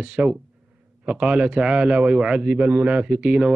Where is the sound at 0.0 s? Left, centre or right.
Right.